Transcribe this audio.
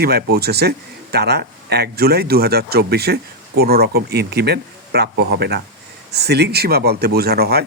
সীমায় পৌঁছেছে, তারা 1 জুলাই 2024-এ কোনো রকম ইনক্রিমেন্ট প্রাপ্য হবে না। সিলিং সীমা বলতে বোঝানো হয়।